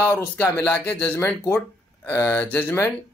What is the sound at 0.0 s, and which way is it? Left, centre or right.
Speech, left.